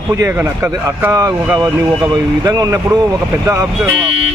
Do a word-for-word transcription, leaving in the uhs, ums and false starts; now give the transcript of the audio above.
తప్పు చేయకండి అక్క. అక్క, ఒక నువ్వు ఒక విధంగా ఉన్నప్పుడు ఒక పెద్ద ఆఫీసర్.